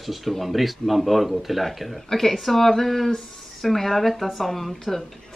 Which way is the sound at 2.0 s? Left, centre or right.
Centre.